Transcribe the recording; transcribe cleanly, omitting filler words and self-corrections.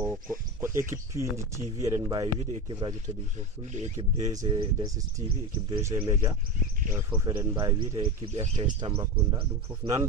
Ko équipe Piindi TV, eɗen mbawi wiide équipe Radio Télévision Fulɓe, équipe 2S TV, équipe 2G Média, foof eɗen mbawi wiide équipe RTS Tambacounda, ɗum foof nan.